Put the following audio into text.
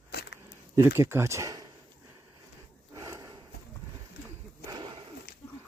이렇게까지.